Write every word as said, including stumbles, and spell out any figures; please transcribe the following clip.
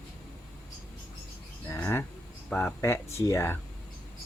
นะปลาแปะเชีย